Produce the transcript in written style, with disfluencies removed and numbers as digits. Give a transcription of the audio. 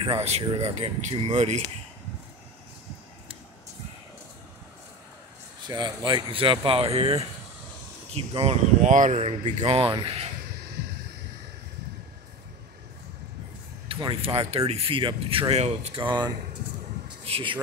Across here without getting too muddy. See how it lightens up out here? Keep going to the water, it'll be gone. 25, 30 feet up the trail, it's gone. It's just